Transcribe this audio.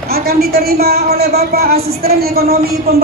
Akan diterima oleh Bapak Asisten Ekonomi.